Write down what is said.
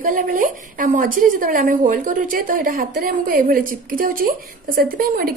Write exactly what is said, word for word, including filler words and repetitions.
କଲାବେଳେ ଆ ମଝିରେ ଯେତେବେଳେ ଆମେ ହୋଲ୍ କରୁଛେ, ତ ଏଇଟା ହାତରେ ଆମକୁ ଏଇଭଳି ଚିପକି ଯାଉଛି। ତ ସେଥିପାଇଁ ମୁଁ ଏଠି।